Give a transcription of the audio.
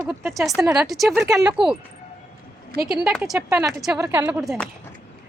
గుర్తొచ్చేస్తున్నాడు. అటు చివరికి వెళ్ళకు, నీకు ఇందాకే చెప్పాను అటు చివరికి వెళ్ళకూడదని.